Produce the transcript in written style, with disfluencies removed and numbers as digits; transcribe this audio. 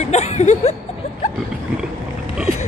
No.